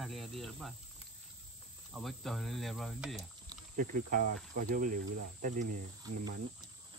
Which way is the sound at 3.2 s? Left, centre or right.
Right.